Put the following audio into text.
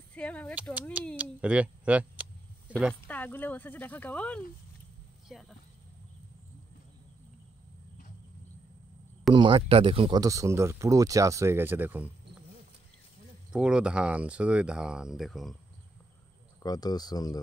Same আমাকে টমি। এদিকে হ্যাঁ চলে। রাস্তা আগুলে বসেছে দেখো কেমন। চলো। মাঠটা দেখুন কত সুন্দর, পুরো চাষ হয়ে গেছে দেখুন, পুরো ধান, শুধুই ধান, দেখুন কত সুন্দর।